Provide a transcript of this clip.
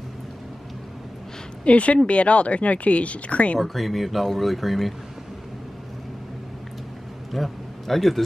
It shouldn't be at all. There's no cheese. It's cream. Or creamy, if not overly creamy. Yeah, I get this.